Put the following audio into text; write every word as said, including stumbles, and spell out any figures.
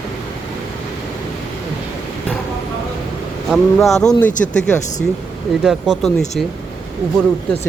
আমরা আরও নিচে থেকে আসছি, এটা কত নিচে, উপরে উঠতেছি।